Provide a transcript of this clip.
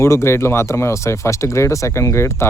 3 గ్రేడ్లు మాత్రమే వస్తాయి. First grade, second grade, third.